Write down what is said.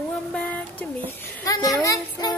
One back to me.